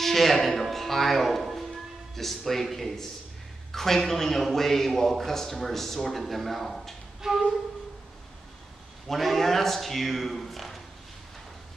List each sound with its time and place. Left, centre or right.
0.0 s a man's voice: centre
7.2 s flute: centre
9.0 s a man's voice: centre